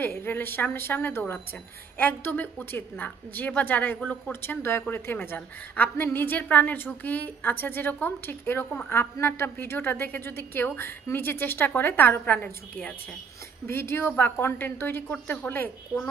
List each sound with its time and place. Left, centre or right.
0.0 s a woman's voice: left
4.3 s a woman's voice: left
13.7 s a woman's voice: left
15.0 s a woman's voice: left
15.4 s a woman's voice: left
15.9 s a child's voice: centre